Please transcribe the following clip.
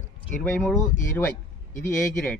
23 20 ఇది A grade.